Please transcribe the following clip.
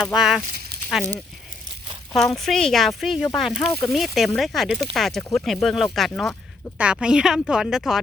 ว่าอัน ของฟรียาฟรีอยู่บ้านเฮาก็มีเต็มเลยค่ะเดี๋ยวตุ๊กตาจะขุดให้เบิ่งแล้วกันเนาะตุ๊กตาพยายามถอนแต่ถอน